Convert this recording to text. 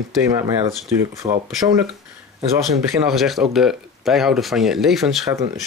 Thema, maar ja, dat is natuurlijk vooral persoonlijk. En zoals in het begin al gezegd, ook de bijhouden van je levens gaat een